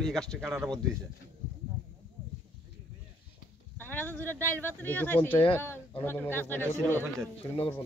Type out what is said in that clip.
এই গাছটা কাটাটা বন্ধ হয়েছে। এটা কি পঞ্চায়েত? আনন্দনগর পঞ্চায়েত। শ্রীনগর পঞ্চায়েত। শ্রীনগর।